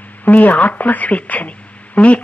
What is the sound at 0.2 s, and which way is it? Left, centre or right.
A woman's voice, left.